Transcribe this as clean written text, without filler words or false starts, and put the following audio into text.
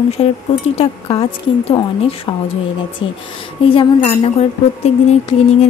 সংসারের প্রতিটা কাজ কিন্তু অনেক সহজ হয়ে গেছে। এই যেমন রান্নাঘরের প্রত্যেক দিনের ক্লিনিংয়ের।